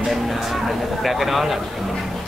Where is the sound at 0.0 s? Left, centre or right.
Centre.